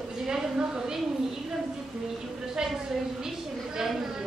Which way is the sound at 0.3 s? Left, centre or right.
Centre.